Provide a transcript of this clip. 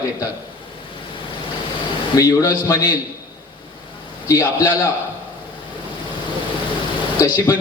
देतात. मी एवढंच म्हणेल की आपल्याला कशी पण.